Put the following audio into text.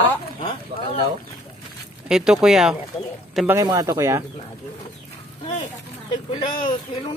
Ito kuya. Timbangin mo nga to kuya. Kilo.